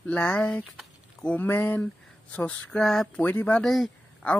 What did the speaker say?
Like, comment, subscribe কৰি দিবা দেই। আৰু।